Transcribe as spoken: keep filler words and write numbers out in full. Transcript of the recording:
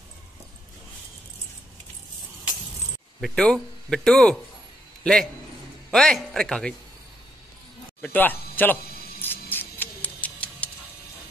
बिट्टू बिट्टू ले, ओए अरे कहाँ गई बिट्टू, आ चलो।